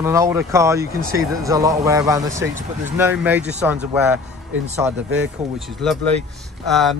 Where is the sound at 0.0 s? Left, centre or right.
Centre.